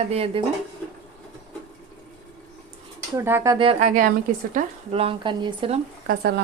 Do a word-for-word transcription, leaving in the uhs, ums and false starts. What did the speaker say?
দিয়ে দেব। তো ঢাকা দেওয়ার আগে আমি কিছুটা লঙ্কা নিয়েছিলাম, কাঁচা লঙ্কা।